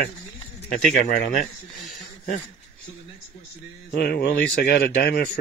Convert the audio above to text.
I think I'm right on that. Yeah. All right, well, at least I got a diamond for.